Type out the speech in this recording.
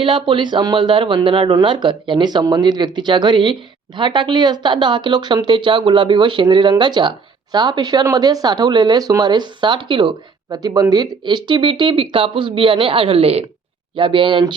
महिला पोलीस अंमलदार वंदना डोनारकर यांनी संबंधित व्यक्तीच्या घरी धाड टाकली असता 10 किलो क्षमतेच्या गुलाबी व शेंद्री रंगाच्या सहा पिशव्यांमध्ये साठवलेले सुमारे 60 किलो प्रतिबंधित HTBT कापूस बियाणे आढळले. या बियाण्यांची.